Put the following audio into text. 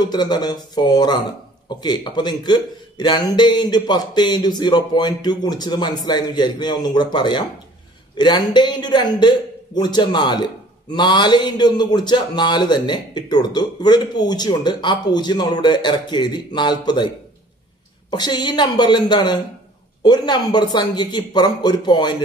ഉത്തരം എന്താണ്? 4 ആണ്. ഓക്കെ, അപ്പൊ നിങ്ങൾക്ക് 2 × 10 × 0.2 ഗുണിച്ചത് മനസ്സിലായെന്ന് വിചാരിക്കുന്നു. ഞാൻ ഒന്നും കൂടെ പറയാം. 2 × 2 ഗുണിച്ച 4, 4 × 1 ഗുണിച്ച 4 തന്നെ ഇട്ട് കൊടുത്തു. ഇവിടെ ഒരു പൂജ്യമുണ്ട്, ആ പൂജ്യം നമ്മളിവിടെ ഇറക്കി എഴുതി 40ആയി. പക്ഷെ ഈ നമ്പറിൽ എന്താണ്? ഒരു നമ്പർ സംഖ്യക്ക് ഇപ്പുറം ഒരു പോയിന്റ്.